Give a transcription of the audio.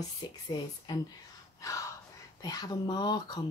Sixes, and they have a mark on.